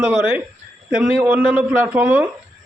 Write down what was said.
করে, তেমনি অন্যান্য প্ল্যাটফর্মেও।